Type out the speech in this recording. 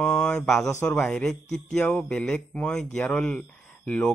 মই বাজাজৰ বাহিৰে কেতিয়াও বেলেগ মই গিয়াৰ অইল।